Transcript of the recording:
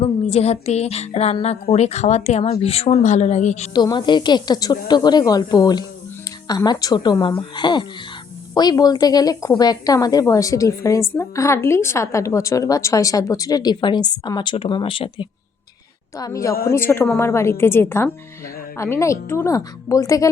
এবং নিজের হাতে রান্না করে খাওয়াতে আমার ভীষণ ভালো লাগে। তোমাদেরকে একটা ছোট্ট করে গল্প বলি। আমার ছোটো মামা, হ্যাঁ, ওই বলতে গেলে খুব একটা আমাদের বয়সের ডিফারেন্স না, হার্ডলি 7-8 বছর বা 6-7 বছরের ডিফারেন্স আমার ছোটো মামার সাথে। তো আমি যখনই ছোটো মামার বাড়িতে যেতাম, আমি না একটু না বলতে গেলে।